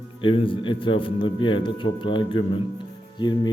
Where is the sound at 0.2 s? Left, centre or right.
Left.